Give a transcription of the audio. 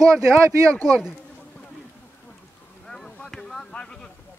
Corde, hai pe el, Corde!